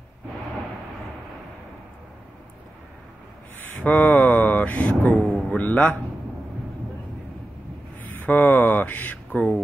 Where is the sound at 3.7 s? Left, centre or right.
Centre.